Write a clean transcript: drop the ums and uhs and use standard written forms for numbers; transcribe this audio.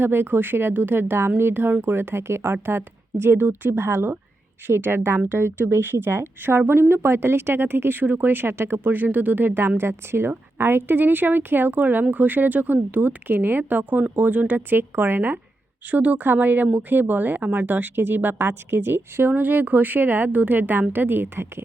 ভাবে ঘোষেরা দুধের দাম নির্ধারণ করে থাকে, অর্থাৎ যে দুধটি ভালো সেটার দামটাও একটু বেশি যায়। সর্বনিম্ন ৪৫ টাকা থেকে শুরু করে ৬০ টাকা পর্যন্ত দুধের দাম যাচ্ছিল। আরেকটা জিনিস আমি খেয়াল করলাম, ঘোষেরা যখন দুধ কেনে তখন ওজনটা চেক করে না, শুধু খামারিরা মুখে বলে আমার ১০ কেজি বা ৫ কেজি, সে অনুযায়ী ঘোষেরা দুধের দামটা দিয়ে থাকে।